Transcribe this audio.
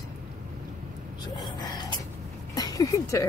You're